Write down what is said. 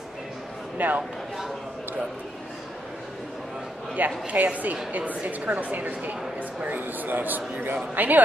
No. Okay. Yeah, KFC. It's Colonel Sanders Gate is where. You got it. I knew.